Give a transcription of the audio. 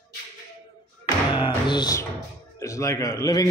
This is like a living